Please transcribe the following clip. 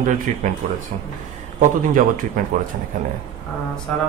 ধরে ট্রিটমেন্ট করেছেন। কতদিন যাবত ট্রিটমেন্ট করেছেন এখানে? স্যার।